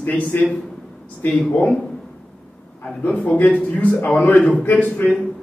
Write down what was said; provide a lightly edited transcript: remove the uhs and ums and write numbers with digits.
Stay safe, stay home, and don't forget to use our knowledge of chemistry.